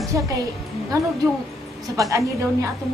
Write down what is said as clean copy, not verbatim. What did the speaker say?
Siya kay ngano yung sa pag-ani daw niya atong.